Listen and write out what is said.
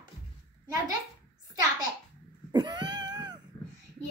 Now just stop it.